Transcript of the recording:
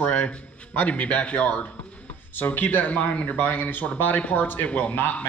Spray, might even be backyard. So keep that in mind when you're buying any sort of body parts. It will not